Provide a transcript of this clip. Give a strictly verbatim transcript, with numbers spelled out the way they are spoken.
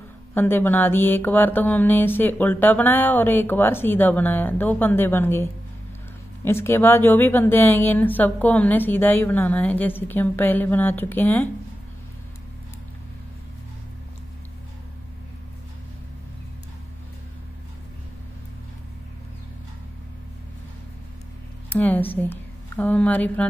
फंदे बना दिए। एक बार तो हमने इसे उल्टा बनाया और एक बार सीधा बनाया, दो फंदे बन गए। इसके बाद जो भी फंदे आएंगे इन सबको हमने सीधा ही बनाना है, जैसे कि हम पहले बना चुके हैं। ऐसे। अब हमारी फ्रंट।